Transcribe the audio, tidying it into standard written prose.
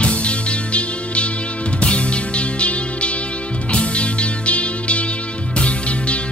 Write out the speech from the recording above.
(no speech)